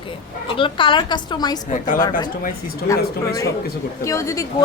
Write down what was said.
এগুলো colour customise করতে পারবেন। Colour customise, system customise সব কিছু করতে। কেউ যদি।